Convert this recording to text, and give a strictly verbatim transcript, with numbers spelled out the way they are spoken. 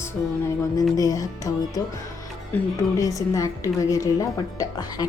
So ನನಗೆ ಒಂದೊಂದೇ ಆಗ್ತಾ ಹೋಯಿತು. ಟೂ ಡೇಸಿಂದ ಆ್ಯಕ್ಟಿವ್ ಆಗಿರಲಿಲ್ಲ, ಬಟ್.